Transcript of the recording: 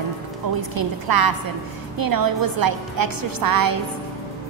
Always came to class, and you know, it was like exercise.